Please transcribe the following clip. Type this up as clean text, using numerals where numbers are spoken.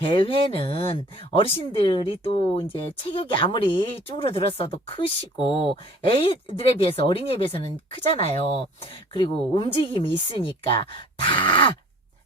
대회는 어르신들이 또 이제 체격이 아무리 쭈그러들었어도 크시고 애들에 비해서 어린이에 비해서는 크잖아요. 그리고 움직임이 있으니까 다.